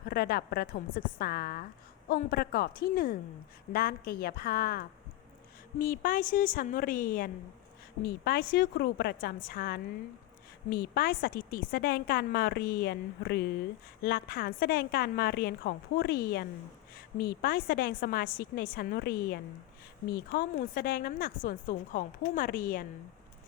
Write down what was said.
ระดับประถมศึกษา องค์ประกอบที่ 1 ด้านกายภาพ มีป้ายชื่อชั้นเรียน มีป้ายชื่อครูประจำชั้น มีป้ายสถิติแสดงการมาเรียน หรือหลักฐานแสดงการมาเรียนของผู้เรียน มีป้ายแสดงสมาชิกในชั้นเรียน มีข้อมูลแสดงน้ำหนักส่วนสูงของผู้มาเรียน